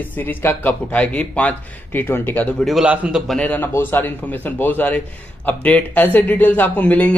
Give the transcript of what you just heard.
इस सीरीज का कप उठाएगी 5 T20 का। तो वीडियो को लास्ट में तो बने रहना, बहुत सारी इन्फॉर्मेशन, बहुत सारे अपडेट, ऐसे डिटेल्स आपको मिलेंगे।